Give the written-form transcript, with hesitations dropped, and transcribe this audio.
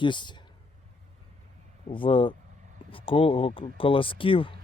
В колосків.